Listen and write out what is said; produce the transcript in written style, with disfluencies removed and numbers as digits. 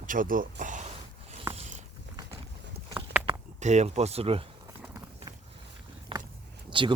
저도 대형 버스를 지금.